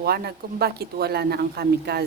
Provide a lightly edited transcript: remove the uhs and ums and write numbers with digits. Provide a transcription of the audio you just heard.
Paliwanag kung bakit wala na ang Kamikazee.